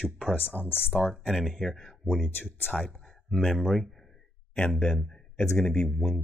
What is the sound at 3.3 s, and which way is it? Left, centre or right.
Speech, centre.